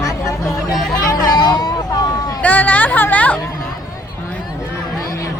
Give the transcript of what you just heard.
เดินแล้วทำแล้ว ป้ายของโรงเรียน